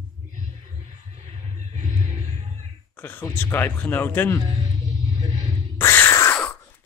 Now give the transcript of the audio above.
Gegroet Skype-genoten.